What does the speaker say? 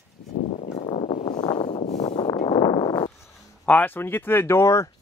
All right, so when you get to the door,